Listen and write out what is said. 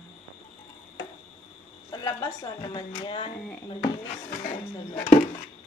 Sa labas lang naman yan. Malinis naman sa loob.